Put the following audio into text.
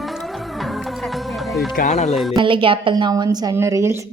ಇಲ್ಲಿ ಕಾಣಲ್ಲ ಇಲ್ಲಿ. ಅಲ್ಲೇ ಗ್ಯಾಪಲ್ಲಿ ನಾವು ಒಂದು ಸಣ್ಣ ರೀಲ್ಸ್.